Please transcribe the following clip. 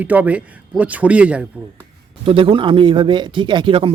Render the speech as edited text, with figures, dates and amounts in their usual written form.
টবে পুরো ছড়িয়ে যাবে পুরো। তো দেখুন আমি এইভাবে ঠিক একই রকম।